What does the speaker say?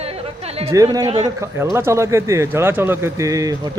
ಜೇಬಿನಾಗ ರೊಕ್ಕ ಎಲ್ಲ ಚಾಲು ಆಕೈತಿ, ಜಳ ಚಾಲು ಆಕೈತಿ, ಹೊಟ್ಟೆ.